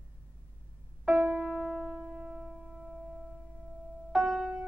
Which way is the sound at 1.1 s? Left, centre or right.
Centre.